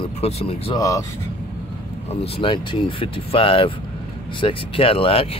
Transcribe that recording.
Put some exhaust on this 1955 sexy Cadillac.